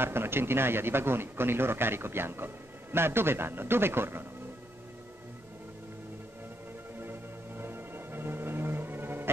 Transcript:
Partono centinaia di vagoni con il loro carico bianco. Ma dove vanno? Dove corrono?